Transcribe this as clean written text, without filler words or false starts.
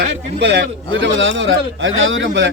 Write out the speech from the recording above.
50, 150, 400, 450.